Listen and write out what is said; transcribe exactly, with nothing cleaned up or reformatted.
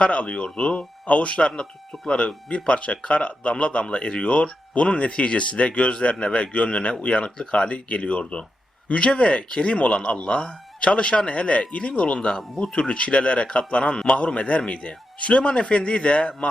Kar alıyordu, avuçlarında tuttukları bir parça kar damla damla eriyor, bunun neticesi de gözlerine ve gönlüne uyanıklık hali geliyordu. Yüce ve kerim olan Allah, çalışan hele ilim yolunda bu türlü çilelere katlanan mahrum eder miydi? Süleyman Efendi'yi de